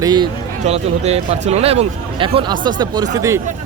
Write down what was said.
গাড়ি চলাচল হতে পারছিল না এবং এখন আস্তে আস্তে পরিস্থিতি।